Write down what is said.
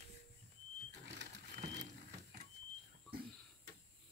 (no speech)